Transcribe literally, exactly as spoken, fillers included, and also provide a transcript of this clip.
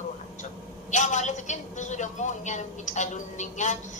ናቸው። ያ ማለት ግን ብዙ ደግሞ እኛን የሚጠሉን፣ እኛን